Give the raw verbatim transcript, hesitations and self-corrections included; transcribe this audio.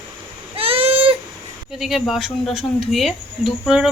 এদিকে বাসন টাসন ধুয়ে দুপুরেরও।